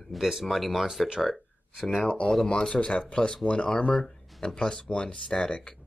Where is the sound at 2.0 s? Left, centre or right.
Left.